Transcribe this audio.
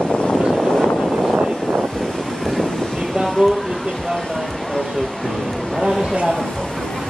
Simba ko, Maraming salamat po.